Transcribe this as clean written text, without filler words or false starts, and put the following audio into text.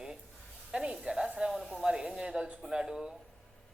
కానీ ఈ జడా శ్రావణ్ కుమార్ ఏం చేయదలుచుకున్నాడు?